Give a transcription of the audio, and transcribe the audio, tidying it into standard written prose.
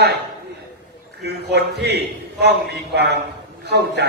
คือคนที่ต้องมีความเข้าใจ